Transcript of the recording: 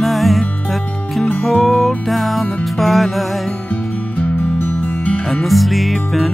Night that can hold down the twilight and the sleeping.